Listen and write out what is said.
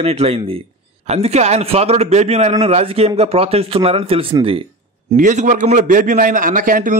అయినట్లయింది. అందుకే ఆయన సోదరుడు బేబీ నాయనను రాజకీయంగా ప్రోత్సహిస్తున్నారని తెలిసింది. నియోజకవర్గంలో బేబీ నాయన అన్న క్యాంటీన్.